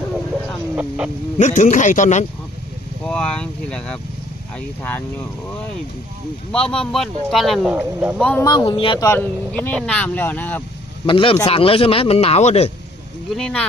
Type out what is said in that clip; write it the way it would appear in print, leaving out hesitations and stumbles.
นึกถึงใครตอนนั้น พ่อจังซี่แหละครับ อธิษฐานอยู่ โอ้ย บ่ ตอนนั้นบ่มาหูเมียตอนอยู่ในน้ำแล้วนะครับ มันเริ่มสั่งแล้วใช่ไหม มันหนาวอะเด้ อยู่ในน้